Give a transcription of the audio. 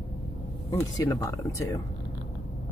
And you can see in the bottom too.